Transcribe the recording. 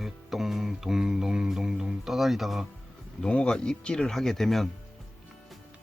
똥 동동동동 떠다니다가 농어가 입질을 하게 되면.